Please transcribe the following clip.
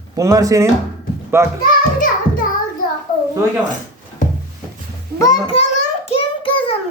Bunlar senin. Bak. Mustafa Kemal. Bakalım kim kazanır?